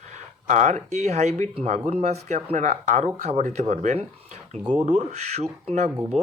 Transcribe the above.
আর এই হাইব্রিড মাগুর মাছকে আপনারা আরও খাবার দিতে পারবেন গরুর শুকনা গোবর।